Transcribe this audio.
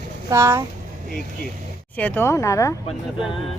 काय? एक तो नारळ. 50.